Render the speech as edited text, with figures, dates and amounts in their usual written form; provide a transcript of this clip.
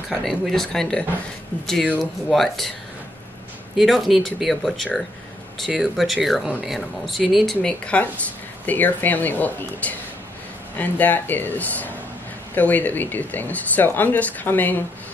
Cutting. We just kind of do what, you don't need to be a butcher to butcher your own animals. You need to make cuts that your family will eat. And that is the way that we do things. So I'm just coming.